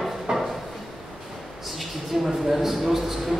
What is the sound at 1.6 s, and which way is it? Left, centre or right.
A man's voice, centre.